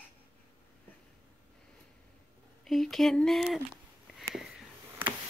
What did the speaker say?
Are you getting that?